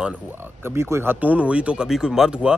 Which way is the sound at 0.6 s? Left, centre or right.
Right.